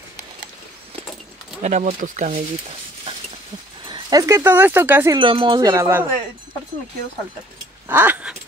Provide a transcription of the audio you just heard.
Grabo tus camellitos. Es que todo esto casi lo hemos grabado. Por eso me quiero saltar. Ah.